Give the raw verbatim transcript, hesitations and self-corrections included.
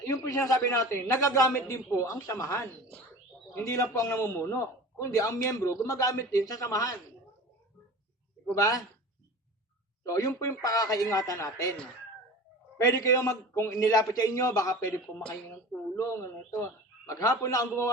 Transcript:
Yun po yung sinasabi natin, nagagamit din po ang samahan. Hindi lang po ang namumuno, kundi ang miyembro gumagamit din sa samahan. Di po ba? So, yun po yung pakakaingatan natin. Pwede kayo mag, kung nilapit sa inyo, baka pwede po makahingi ng tulong, ano ito. Maghapon na ang gumawa.